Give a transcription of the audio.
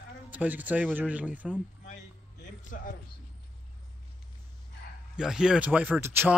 I suppose you could say, was originally from. We are here to wait for it to chime.